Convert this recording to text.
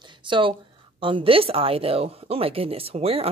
So on this eye though, oh my goodness, where on